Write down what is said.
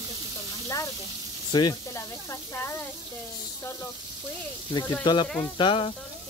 Un poquito más largo. Sí. Porque la vez pasada solo fui. Le quitó la puntada.